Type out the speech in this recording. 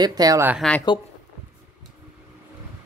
Tiếp theo là hai khúc.